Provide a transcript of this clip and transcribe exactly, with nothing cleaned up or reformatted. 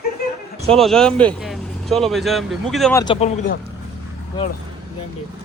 ચલો, જય અંબે. ચલો ભાઈ, જય અંબે. મૂકી દે મારે ચપ્પલ, મૂકી દે. ચલો, જય અંબે.